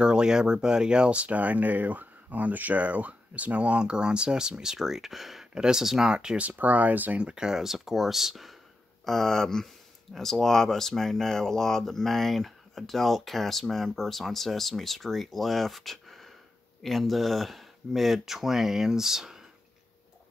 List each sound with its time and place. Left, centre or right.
0.0 s speech: centre
5.5 s speech: centre
6.1 s speech: right
7.2 s speech: centre
9.0 s speech: centre